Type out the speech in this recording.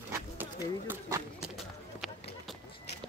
대리점.